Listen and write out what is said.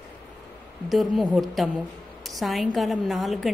దుర్ముహూర్తము సాయంకాలం 4.